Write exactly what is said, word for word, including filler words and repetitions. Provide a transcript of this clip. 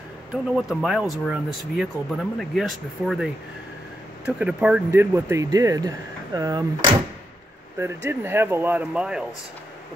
Don't know what the miles were on this vehicle, but I'm gonna guess before they took it apart and did what they did, um, that it didn't have a lot of miles.